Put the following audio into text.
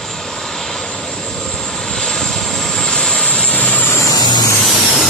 (no speech)